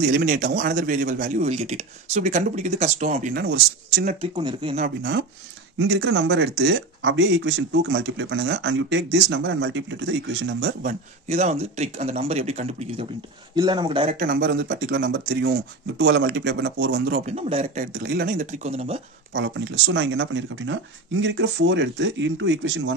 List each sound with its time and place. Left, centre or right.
0.0 s speech: right
3.3 s speech: right
4.7 s speech: right
10.8 s speech: right
14.2 s speech: right
17.3 s speech: right
17.9 s speech: right
19.3 s speech: right